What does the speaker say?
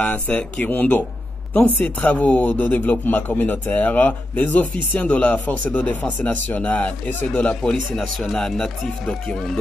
Kirundo. Dans ces travaux de développement communautaire, les officiers de la Force de défense nationale et ceux de la police nationale natifs de Kirundo.